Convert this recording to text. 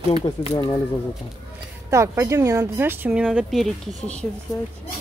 Емкости для анализа зато. Так, пойдем, мне надо, знаешь, что? Мне надо перекись еще взять.